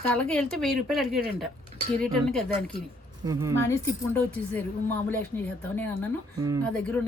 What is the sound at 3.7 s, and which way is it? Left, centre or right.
A woman's voice, centre.